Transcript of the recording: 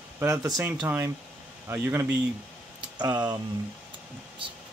But at the same time, you're going to be